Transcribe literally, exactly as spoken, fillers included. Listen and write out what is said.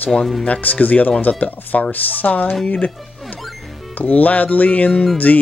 one next, because the other one's at the far side. Gladly indeed.